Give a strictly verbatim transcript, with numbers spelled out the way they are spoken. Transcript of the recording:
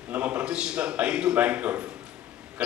ನಮ್ಮ ಪ್ರತಿಷ್ಠಿತ ಐದು ಬ್ಯಾಂಕ್ಗಳು.